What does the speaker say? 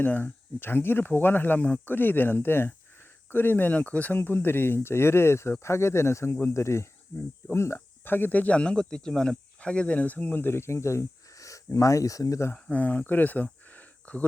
장기를 보관하려면 끓여야 되는데, 끓이면은 그 성분들이 이제 열에서 파괴되는 성분들이 파괴되지 않는 것도 있지만은 파괴되는 성분들이 굉장히 많이 있습니다. 그래서 그걸